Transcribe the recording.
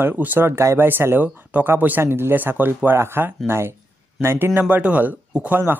ওচৰত গাই বাই চালেও টকা পইচা নিদিলে চাকৰি পোৱাৰ আশা নাই। 19 নম্বৰটো হ'ল উখল।